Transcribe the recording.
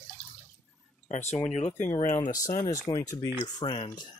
All right, so when you're looking around, the sun is going to be your friend.